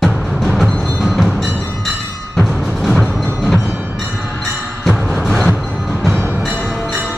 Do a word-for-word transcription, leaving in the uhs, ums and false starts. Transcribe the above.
(no speech)